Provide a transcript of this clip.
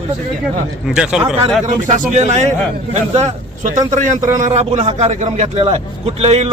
हा कार्यक्रम शासकीय नाही, यांचा स्वतंत्र यंत्रणा राबवून हा कार्यक्रम घेतलेला आहे. कुठल्याही.